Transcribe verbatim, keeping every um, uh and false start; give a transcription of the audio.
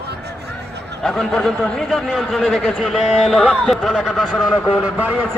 এখন পর্যন্ত নিজের নিয়ন্ত্রণে রেখেছিলেন। রক্ত বল একাদশের অনুকূলে বাড়িয়েছে।